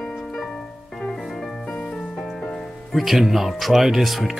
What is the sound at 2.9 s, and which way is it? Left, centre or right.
Speech, centre.